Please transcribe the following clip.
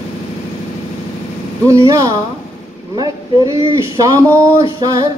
दुनिया मैं तेरी शामो शहर।